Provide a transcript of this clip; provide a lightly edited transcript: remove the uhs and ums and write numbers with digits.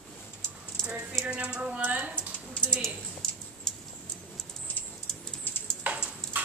Bird feeder number 1 complete.